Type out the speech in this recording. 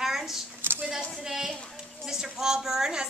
Parents with us today, Mr. Paul Byrne as